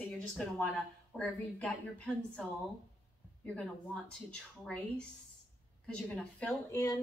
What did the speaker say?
So you're just going to want to, wherever you've got your pencil, you're going to want to trace, because you're going to fill in.